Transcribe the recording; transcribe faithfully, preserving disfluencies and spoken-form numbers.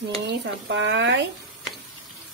Ni sampai.